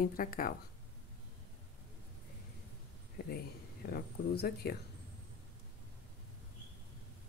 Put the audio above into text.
Vem pra cá, ó. Peraí, ela cruza aqui, ó.